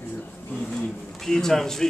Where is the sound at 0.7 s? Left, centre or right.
Centre.